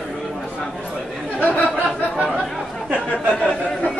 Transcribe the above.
You really want to sound just like Andy.